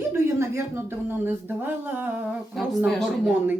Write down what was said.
Їду я, навірно, давно не здавала кров на обстеження. гормони.